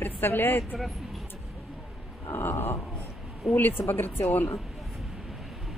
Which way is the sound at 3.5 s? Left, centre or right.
Left.